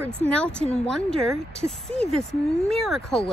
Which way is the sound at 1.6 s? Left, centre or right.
Centre.